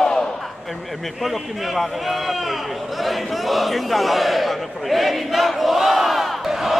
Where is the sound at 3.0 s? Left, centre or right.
Centre.